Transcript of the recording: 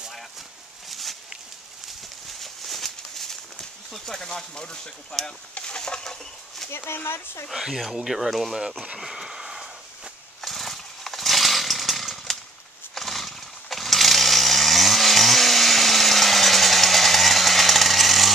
Flat. This looks like a nice motorcycle path. Get me a motorcycle. Yeah, we'll get right on that.